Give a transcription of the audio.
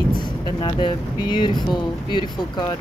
Another beautiful, beautiful card.